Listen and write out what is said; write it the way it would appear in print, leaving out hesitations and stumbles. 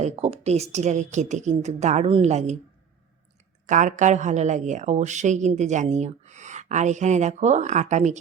খুব টেস্টি লাগে খেতে, কিন্তু দারুণ লাগে। কার কার ভালো লাগে অবশ্যই কিন্তু জানিও। আর এখানে দেখো আটা মেখে।